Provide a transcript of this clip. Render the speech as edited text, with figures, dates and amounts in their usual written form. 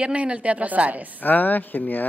Viernes en el Teatro Azares. Ah, genial.